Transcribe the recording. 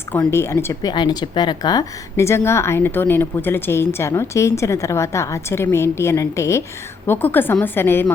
చేసుకోండి అని చెప్పి ఆయన చెప్పారక్క. నిజంగా ఆయనతో నేను పూజలు చేయించాను. చేయించిన తర్వాత ఆశ్చర్యం ఏంటి అని అంటే ఒక్కొక్క సమస్య అనేది.